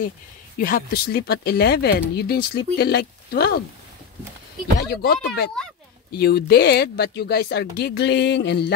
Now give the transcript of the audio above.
You have to sleep at 11. You didn't sleep till like 12. Yeah, you go to bed. You did, but you guys are giggling and